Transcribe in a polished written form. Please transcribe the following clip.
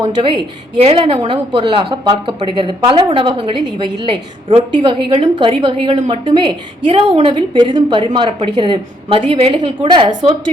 போன்றவை ஏளன உணவுப் பொருளாக பார்க்கப்படுகிறது. பல உணவகங்களில் இவை இல்லை. ரொட்டி வகைகளும் கறி வகைகளும் மட்டுமே இரவு உணவில் பெரிதும் பரிமாறப்படுகிறது. மதிய வேளைகள் கூட சோற்றை.